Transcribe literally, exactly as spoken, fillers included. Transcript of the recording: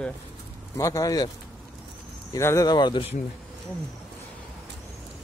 Bak her yer. İleride de vardır şimdi.